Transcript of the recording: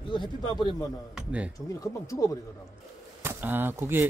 이거 햇빛 봐버리면은 네. 종이는 금방 죽어버리거든. 아, 그게.